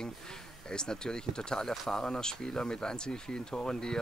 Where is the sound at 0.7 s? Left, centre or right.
Left.